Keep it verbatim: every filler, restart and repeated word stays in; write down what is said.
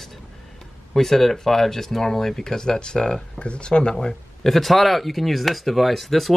We set it at five just normally because that's uh, because it's fun that way. If it's hot out, you can use this device. This one.